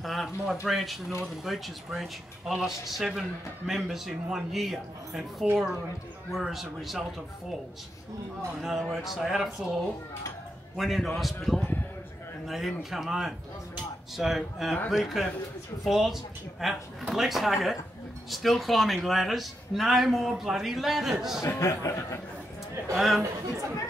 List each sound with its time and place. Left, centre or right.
0.0 s speech: centre
8.6 s a man's voice: centre
21.4 s speech: left
22.9 s speech: centre